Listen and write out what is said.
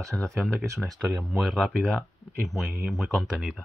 La sensación de que es una historia muy rápida y muy, muy contenida.